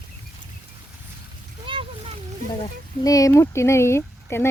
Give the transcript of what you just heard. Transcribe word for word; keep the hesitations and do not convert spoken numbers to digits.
बघा, लय मोठी नळी आहे. त्या.